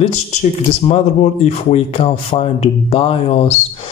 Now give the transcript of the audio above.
Let's check this motherboard if we can find the BIOS.